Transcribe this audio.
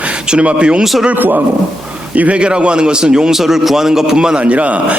주님 앞에 용서를 구하고, 이 회개라고 하는 것은 용서를 구하는 것뿐만 아니라